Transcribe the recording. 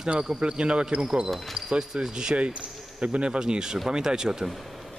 Zniknęła kompletnie noga kierunkowa. Coś, co jest dzisiaj jakby najważniejsze. Pamiętajcie o tym.